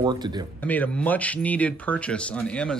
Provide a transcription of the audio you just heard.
Work to do. I made a much needed purchase on Amazon.